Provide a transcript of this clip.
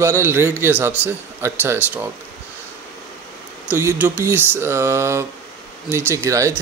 बहरहाल रेट के हिसाब से अच्छा है स्टॉक। तो ये जो पीस नीचे गिराए थे।